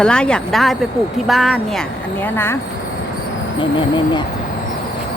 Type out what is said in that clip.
ล่าอยากได้ไปปลูกที่บ้านเนี่ย อันเนี้ยนะ เนี่ยเนี่ยเนี่ยเนี่ย